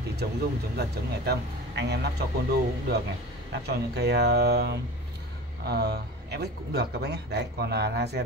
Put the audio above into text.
Thì chống rung, chống giật, chống nhảy tâm. Anh em lắp cho Kondo cũng được này, lắp cho những cây FX cũng được các bác nhé. Đấy, còn là laser.